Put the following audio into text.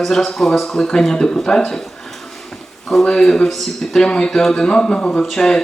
Зразкове скликання депутатів, коли ви всі підтримуєте один одного, вивчаєте.